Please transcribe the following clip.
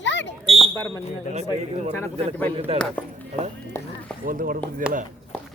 ಇಲ್ಲಿ ಬಾರಮ್ಮ ನೀನು, ಚೆನ್ನಾಗಿ ಕೂತ್ಕೊಂತಿ ಬಾ ಇಲ್ಲಿ. ಒಂದು ಹೊಡೆದಿದ್ದೆಲ್ಲ.